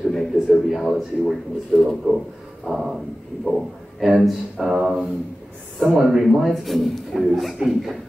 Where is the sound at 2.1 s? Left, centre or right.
Right.